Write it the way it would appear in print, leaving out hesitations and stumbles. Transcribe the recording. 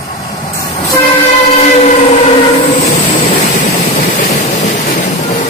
(no speech)